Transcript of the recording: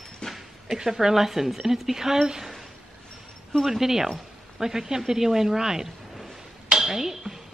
Except for in lessons. And it's because who would video? Like, I can't video and ride, right?